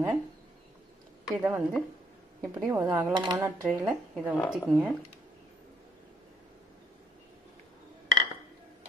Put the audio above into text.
இதை வந்து இப்படி ஒரு அகலமான ட்ரேயில் இதை ஊற்றிக்குங்க.